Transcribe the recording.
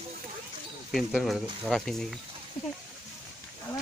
Pinter berarti sini.